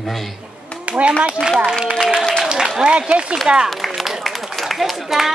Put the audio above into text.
Where Jessica? Where Jessica? Jessica.